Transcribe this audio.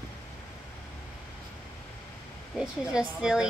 This is a silly